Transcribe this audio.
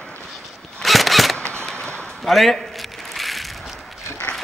Vale.